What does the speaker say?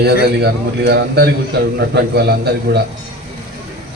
సయ్యద్ అలీ గారు, మురళి గారు, అందరికీ ఇక్కడ ఉన్నటువంటి వాళ్ళందరికీ కూడా.